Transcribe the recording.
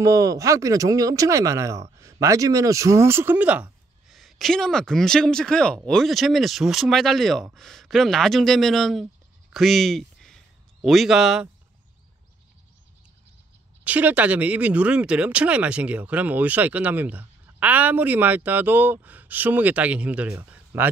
뭐 화학비는 종류 엄청나게 많아요. 많이 주면은 쑥쑥 큽니다. 키는 막 금세금세 커요. 오이도 처음에는 쑥쑥 많이 달려요. 그럼 나중 되면은 거의 오이가 7월달 되면 잎이 누름이 때문에 엄청나게 많이 생겨요. 그러면 오이 수확이 끝납니다. 아무리 많이 따도 20개 따긴 힘들어요.